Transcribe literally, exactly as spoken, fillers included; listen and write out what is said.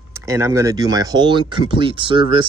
And I'm gonna do my whole and complete service.